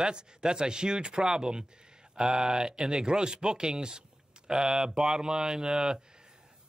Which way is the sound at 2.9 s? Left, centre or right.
Right.